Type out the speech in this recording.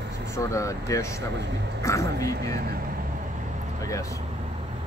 Some sort of dish that was vegan, and I guess.